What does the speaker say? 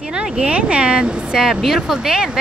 Again, and it's a beautiful day and